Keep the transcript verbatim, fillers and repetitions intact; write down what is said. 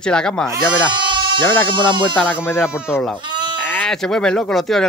La cama, ya verás. Ya verás cómo dan vuelta a la comedera por todos lados. Eh, se vuelven locos los tíos.